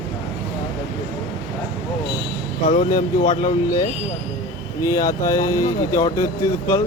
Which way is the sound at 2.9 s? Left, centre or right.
Centre.